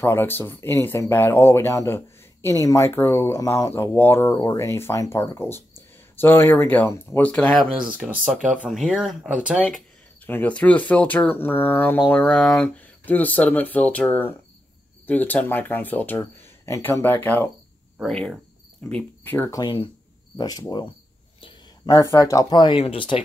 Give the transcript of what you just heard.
Products of anything bad, all the way down to any micro amount of water or any fine particles. So here we go. What's going to happen is it's going to suck up from here out of the tank. It's going to go through the filter, all the way around, through the sediment filter, through the 10 micron filter, and come back out right here and be pure clean vegetable oil. Matter of fact, I'll probably even just take